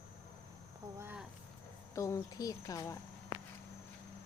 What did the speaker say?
เพราะว่า ตรงที่เก่าอะ